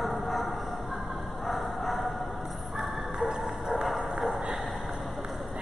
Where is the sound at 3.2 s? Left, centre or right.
Centre.